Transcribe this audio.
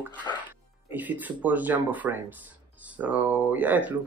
If it supports jumbo frames. So yeah, it looks